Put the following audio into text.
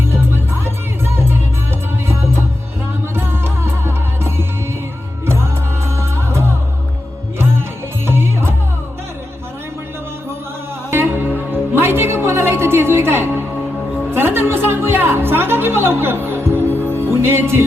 मल्हारी जागरणाला यावा रामदारी या हो, याई हो. तर खरंय म्हणलं वाघोबा. माहितीये का कोणाला इथं जेजुरी काय? चला तर मग सांगूया. सांगा की मग लवकर. पुणे.